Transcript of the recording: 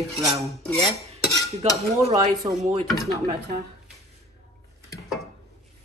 Brown, yeah. You got more rice or more, it does not matter.